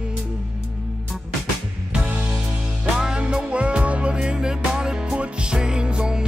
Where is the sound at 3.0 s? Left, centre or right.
Right.